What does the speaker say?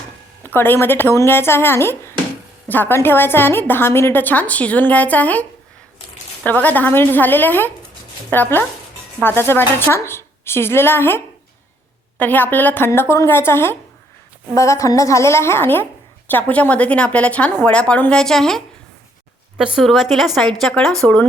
कढईमध्ये ठेवून घ्यायचं आहे आणि झाकण ठेवायचं आहे आणि 10 मिनिटं छान शिजवून घ्यायचं आहे. तर बघा, 10 मिनिट झालेले आहे. तर आपलं भाताचं बॅटर छान शिजलेलं आहे. तर हे आपल्याला थंड करून घ्यायचं आहे. बघा, थंड झालेलं आहे आणि चाकूच्या मदतीने आपल्याला छान वड्या पाडून घ्यायच्या आहे. तर सुरुवातीला साईडच्या कडा सोडून.